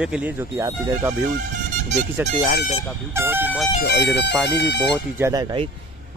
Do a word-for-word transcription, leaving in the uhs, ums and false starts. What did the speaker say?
के लिए, जो कि आप इधर का व्यू देख ही सकते हैं यार। इधर का व्यू बहुत ही मस्त है और इधर पानी भी बहुत ही ज़्यादा है गाइस।